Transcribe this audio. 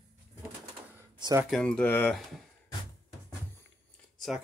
Second